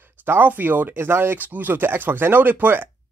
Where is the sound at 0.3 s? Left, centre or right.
Right.